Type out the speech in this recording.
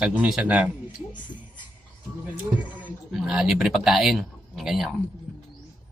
Minsan na libre pagkain. Ganyan.